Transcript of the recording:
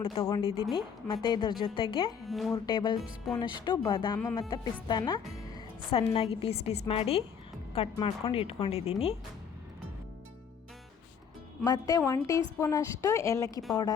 ತೊಗೊಂಡಿದ್ದೀನಿ. ಮತ್ತು ಇದರ ಜೊತೆಗೆ 3 ಟೇಬಲ್ ಸ್ಪೂನಷ್ಟು ಬಾದಾಮ ಮತ್ತು ಪಿಸ್ತಾನ ಸಣ್ಣಾಗಿ ಪೀಸ್ ಪೀಸ್ ಮಾಡಿ ಕಟ್ ಮಾಡ್ಕೊಂಡು ಇಟ್ಕೊಂಡಿದ್ದೀನಿ. ಮತ್ತು 1 ಟೀ ಸ್ಪೂನಷ್ಟು ಏಲಕ್ಕಿ ಪೌಡರ್.